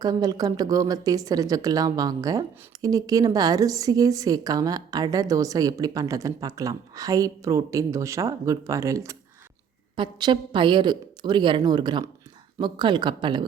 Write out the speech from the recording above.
Welcome to Gomathi. தெரிஞ்சுக்கலாம் வாங்க. இன்றைக்கி நம்ம அரிசியே சேர்க்காம அடை தோசை எப்படி பண்ணுறதுன்னு பார்க்கலாம். High protein dosa, good for health. பச்சை பயறு ஒரு 200 கிராம், 3/4 கப் அளவு.